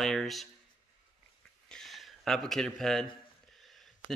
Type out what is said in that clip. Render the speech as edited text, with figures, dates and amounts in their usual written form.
Pliers, applicator pad. The